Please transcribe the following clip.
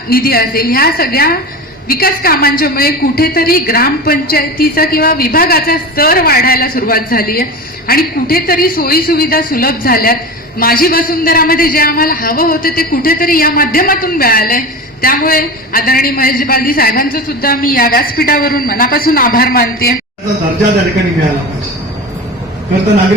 निधी असेल, ह्या सगळ्या विकास कामांच्यामुळे कुठेतरी ग्रामपंचायतीचा किंवा विभागाचा स्तर वाढायला सुरुवात झाली आहे आणि कुठेतरी सोयी सुविधा सुलभ झाल्यात. माझी वसुंधरामध्ये जे आम्हाला हवं होतं ते कुठेतरी या माध्यमातून मिळालंय. त्यामुळे आदरणीय महेश बालदी साहेबांचं सुद्धा मी या व्यासपीठावरून मनापासून आभार मानते. दर्जा त्या ठिकाणी मिळाला पाहिजे. तर नागरिक.